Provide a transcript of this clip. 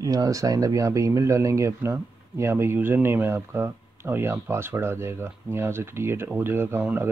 यहाँ sign up, यहाँ पे ईमेल डालेंगे अपना, यहाँ पे यूज़र नेम है आपका और यहाँ पासवर्ड आ जाएगा। यहाँ से क्रिएट हो जाएगा अकाउंट। अगर।